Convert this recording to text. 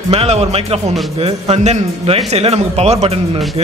மேலே ஒரு மைக்ரோஃபோன் இருக்கு. And then right சைடில் நமக்கு பவர் பட்டன் இருக்கு.